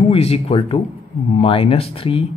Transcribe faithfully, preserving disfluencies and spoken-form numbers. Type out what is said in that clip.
U is equal to minus three.